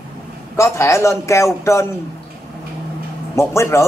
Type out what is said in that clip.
Có thể lên cao trên 1,5 m.